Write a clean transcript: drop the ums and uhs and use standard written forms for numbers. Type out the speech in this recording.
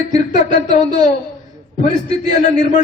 ತಿರುಗ್ತಕ್ಕಂಥ ಒಂದು ಪರಿಸ್ಥಿತಿಯನ್ನ ನಿರ್ಮಾಣ.